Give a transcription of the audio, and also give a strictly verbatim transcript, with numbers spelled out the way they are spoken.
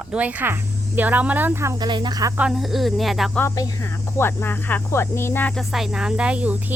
ด้วยค่ะ เดี๋ยวเรามาเริ่มทำกันเลยนะคะ ก่อนอื่นเนี่ยดาวก็ไปหาขวดมาค่ะ ขวดนี้น่าจะใส่น้ำได้อยู่ที่